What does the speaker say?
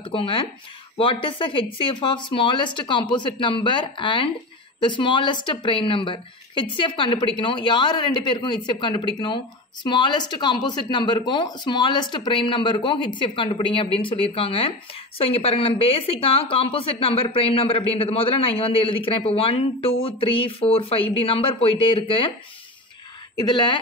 பார்த்துக்கோங்க. What is the HCF of smallest composite number and the smallest prime number? HCF கண்டுபிடிக்கணும். யார் ரெண்டு பேருக்கும் HCF கண்டுபிடிக்கணும்? ஸ்மாலஸ்ட் காம்போசிட் நம்பருக்கும் ஸ்மாலஸ்ட் பிரைம் நம்பருக்கும் HCF கண்டுபிடிங்க அப்படின்னு சொல்லியிருக்காங்க. ஸோ இங்கே பாருங்களேன், பேசிக்காக composite number prime number அப்படின்றது முதல்ல நான் இங்கே வந்து எழுதிக்கிறேன். இப்போ 1 2 3 4 5 இப்படி நம்பர் போயிட்டே இருக்கு. இதில்